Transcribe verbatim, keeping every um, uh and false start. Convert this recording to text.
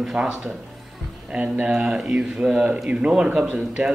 Faster. And uh, if uh, if no one comes and tells.